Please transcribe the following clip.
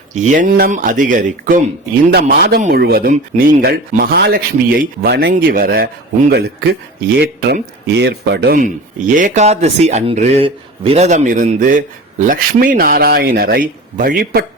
எண்ணம் அதிகரிக்கும். இந்த மாதம் முழுவதும் நீங்கள் மகாலட்சுமியை வணங்கி வர உங்களுக்கு ஏற்றம் ஏற்படும். ஏகாதசி அன்று விரதம் இருந்து லக்ஷ்மி நாராயணரை வழிபட்டு